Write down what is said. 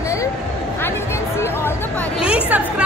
And you can see all the parades. Please subscribe.